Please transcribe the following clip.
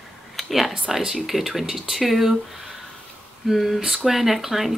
Yeah, size UK 22. Square neckline.